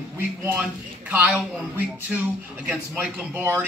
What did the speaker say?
Week 1, Kyle on week 2 against Mike Lombardi.